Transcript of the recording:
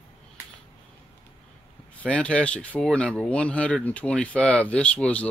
Fantastic Four number 125. This was the